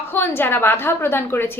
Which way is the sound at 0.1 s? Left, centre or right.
Left.